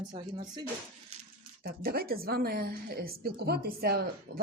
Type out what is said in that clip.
Геноциді. Так, давайте з вами спілкуватися.